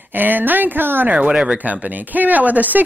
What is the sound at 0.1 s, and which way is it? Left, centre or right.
A woman's voice, right.